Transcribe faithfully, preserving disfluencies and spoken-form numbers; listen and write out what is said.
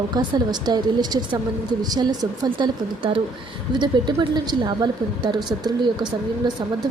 అవకాశాలు వస్తాయి. Real estate సంబంధిత విషయాల్లో శుభ ఫలితాలు పొందుతారు. వివిధ పెట్టుబడుల నుంచి లాభాలు పొందుతారు. శత్రువుల యొక్క సమయంలో సమర్థ.